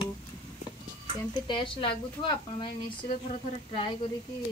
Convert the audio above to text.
କେମିତି ଟେଷ୍ଟ ଲାଗୁଥିବ, ଆପଣମାନେ ନିଶ୍ଚିତ ଥରେ ଥରେ ଟ୍ରାଏ କରିକି।